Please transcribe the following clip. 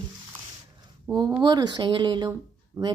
ஒவ்வொரு செயலிலும்.